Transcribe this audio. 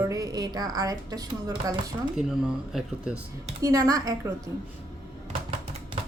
এটা আর একটা সুন্দর কালেকশন। 3 আনা 1 রতি আছে। 3 আনা 1 রতি।